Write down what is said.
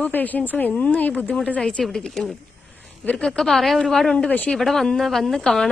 പേഷ്യൻസും എന്നും ഈ ബുദ്ധിമുട്ട് സഹിച്ച് ഇവിടെ ഇരിക്കുന്നത്. ഇവർക്കൊക്കെ പറയാൻ ഒരുപാടുണ്ട്. പക്ഷെ ഇവിടെ വന്ന് കാണാൻ.